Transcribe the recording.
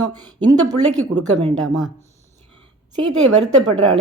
இந்த பிள்ளைக்கு கொடுக்க வேண்டாமா? சீதையை வருத்தப்படுறாளே.